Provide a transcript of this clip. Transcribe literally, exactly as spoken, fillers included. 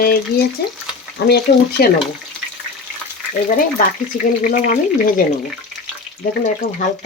হয়ে গিয়েছে, আমি একে উঠিয়ে নেব। এবারে বাকি চিকেনগুলো আমি ভেজে নেব। দেখুন, এরকম হালকা।